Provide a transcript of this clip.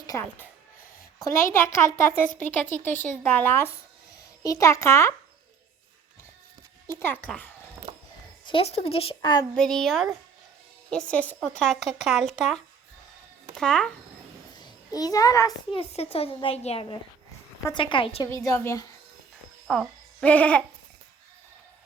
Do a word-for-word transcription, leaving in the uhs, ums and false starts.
Kart. Kolejna karta ze aplikacji to się znalazł. I taka. I taka. Czy jest tu gdzieś Ambrion? Jest, jest o taka karta. Ta. I zaraz jeszcze coś znajdziemy. Poczekajcie, widzowie. O.